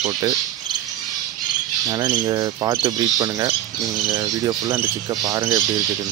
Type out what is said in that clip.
போட்டு. அதனால் நீங்கள் பார்த்து ப்ரீட் பண்ணுங்கள். நீங்கள் வீடியோ ஃபுல்லாக அந்த சிக்கை பாருங்கள் எப்படி இருக்குதுன்னு.